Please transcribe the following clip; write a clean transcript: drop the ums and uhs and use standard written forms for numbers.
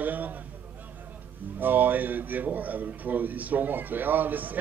Ja, det var jag väl i så mått. Jag har aldrig sett.